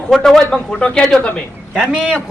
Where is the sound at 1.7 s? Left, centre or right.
Centre.